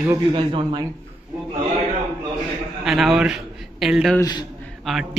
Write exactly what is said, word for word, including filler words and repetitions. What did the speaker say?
I hope you guys don't mind. And our elders are.